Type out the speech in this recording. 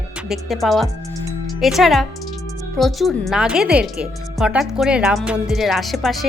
দেখতে পাওয়া। এছাড়া প্রচুর নাগেদেরকে হঠাৎ করে রাম মন্দিরের আশেপাশে।